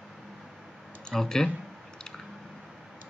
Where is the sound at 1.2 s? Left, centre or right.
Centre.